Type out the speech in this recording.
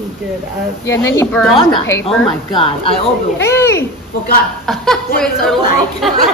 He did. Yeah, and then he burns the paper. Oh my God! I almost forgot what it looked like.